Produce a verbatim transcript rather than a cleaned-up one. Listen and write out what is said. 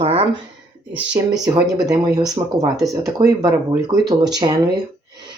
Вам, з чим ми сьогодні будемо його смакувати. З отакою барабулькою толоченою.